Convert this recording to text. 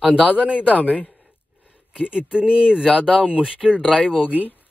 अंदाज़ा नहीं था हमें कि इतनी ज़्यादा मुश्किल ड्राइव होगी।